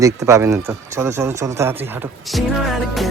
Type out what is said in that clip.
দেখতে পাবে না তো। চলো চলো চলো, তাড়াতাড়ি হাঁটো।